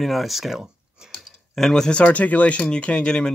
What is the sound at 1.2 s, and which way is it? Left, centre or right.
Speech, centre.